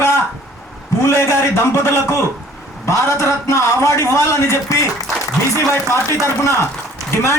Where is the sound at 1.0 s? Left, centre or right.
Left.